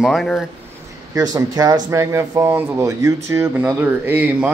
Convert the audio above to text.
Miner. Here's some cash magnet phones, a little YouTube, another AAMiner.